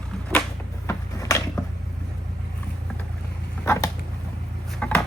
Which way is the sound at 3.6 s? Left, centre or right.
Centre.